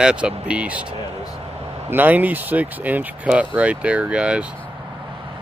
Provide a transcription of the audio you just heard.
That's a beast. Yeah, it is. 96-inch cut right there, guys.